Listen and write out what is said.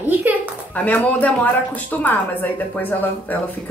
A minha mão demora a acostumar, mas aí depois ela fica.